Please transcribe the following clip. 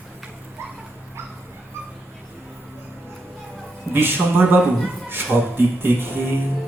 বিশ্বম্ভরবাবু সব দিক দেখে।